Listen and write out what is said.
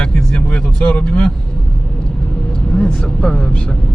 Jak nic nie mówię, to co robimy? Nic, upewniam się.